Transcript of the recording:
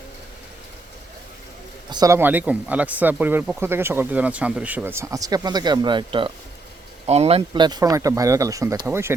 আসসালামু আলাইকুম, আল-আকসা পরিবারের পক্ষ থেকে সকলকে জানাচ্ছি আন্তরিক শুভেচ্ছা। আজকে আপনাদেরকে আমরা একটা অনলাইন প্ল্যাটফর্ম একটা ভাইরাল কালেকশন দেখাবো। সেই